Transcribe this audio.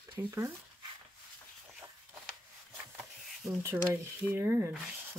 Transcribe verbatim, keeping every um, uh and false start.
Paper. Room to write here and